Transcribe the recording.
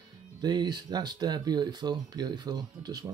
These, that's there, beautiful, beautiful. I just want